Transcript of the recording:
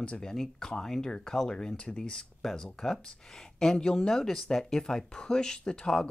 Of any kind or color into these bezel cups. And you'll notice that if I push the toggle